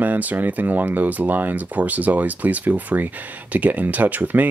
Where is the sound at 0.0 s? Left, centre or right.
Right.